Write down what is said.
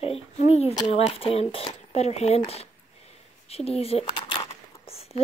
Okay, let me use my left hand. Better hand. Should use it.